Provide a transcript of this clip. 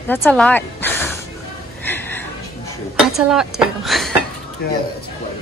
That's a lot. That's a lot too. Yeah, it's quite.